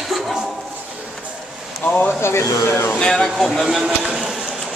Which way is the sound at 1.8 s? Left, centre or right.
Left.